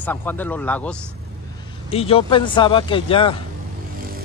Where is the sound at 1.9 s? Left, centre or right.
Centre.